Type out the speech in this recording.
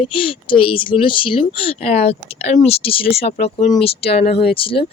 তো এইগুলো ছিল। আর মিষ্টি ছিল, সব রকমের মিষ্টি আনা হয়েছিল।